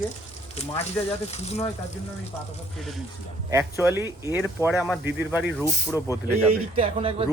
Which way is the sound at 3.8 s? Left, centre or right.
Centre.